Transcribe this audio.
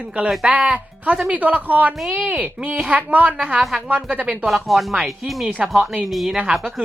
กันเลยแต่เขาจะมีตัวละครนี่มีแฮกมอนนะคะแฮกมอนก็จะเป็นตัวละครใหม่ที่มีเฉพาะในนี้นะครับก็คือ